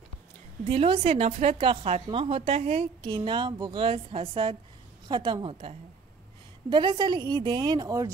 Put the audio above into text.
दिलों से नफ़रत का ख़ात्मा होता है, कीना, बुग़्ज़, हसद ख़त्म होता है। दरअसल ईदैन और।